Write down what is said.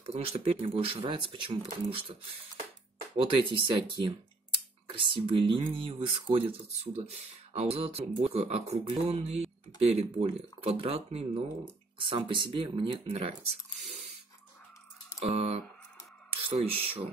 Потому что перед мне больше нравится. Почему? Потому что вот эти всякие красивые линии восходят отсюда. А вот этот более округленный, перед более квадратный, но сам по себе мне нравится. Что еще?